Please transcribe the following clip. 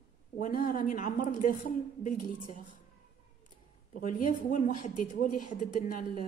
وأنا راني نعمر لداخل بال glitter. ال relief هو المحدد، هو اللي يحدد لنا.